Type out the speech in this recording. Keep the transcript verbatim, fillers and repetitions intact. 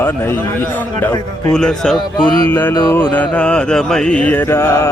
డప్పుల సప్పుల్లలో నాదమయ్యరా.